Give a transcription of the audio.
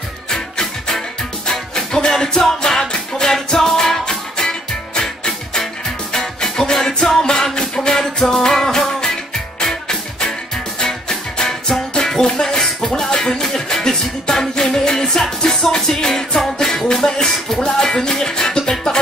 Combien de temps, man? Combien de temps? Combien de temps, man? Combien de temps? Tant de promesses pour l'avenir, des idées par milliers, mais les actes sont-ils? Tant de promesses pour l'avenir, de belles paroles.